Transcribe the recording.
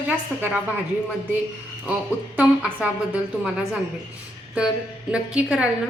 जास्त करा, भाजीमध्ये उत्तम असा बदल तुम्हाला जाणवेल. तर नक्की कराल ना?